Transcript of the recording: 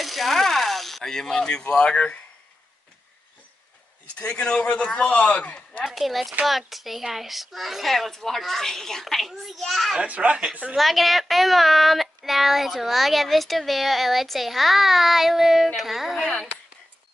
Good job. Are you my new vlogger? He's taking over the vlog. Okay, let's vlog today, guys. Okay, let's vlog today, guys. That's right. I'm vlogging at my mom. Now let's vlog at Mr. Bear and let's say hi, Luke. Hi.